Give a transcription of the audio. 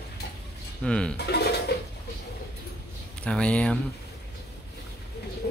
Ừ. Chào em.